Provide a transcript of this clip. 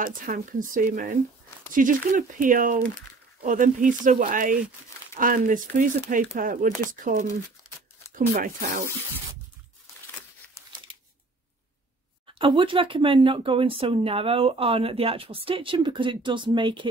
Time consuming. So you're just going to peel all them pieces away, and this freezer paper will just come right out. I would recommend not going so narrow on the actual stitching because it does make it